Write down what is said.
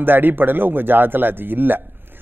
அந்த அடிப்படையில் உங்கள் ஜாதகத்தில் அது இல்லை.